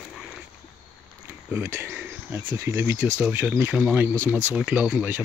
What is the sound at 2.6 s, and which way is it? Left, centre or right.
Speech, right.